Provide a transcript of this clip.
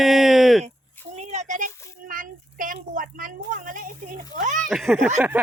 พรุ่งนี้เราจะได้กินมันแกงบวชมันม่วงอะไรสิเอ้ย